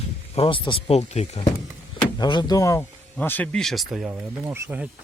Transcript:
Просто з полтика. Я вже думав, вона ще більше стояла. Я думав, що геть.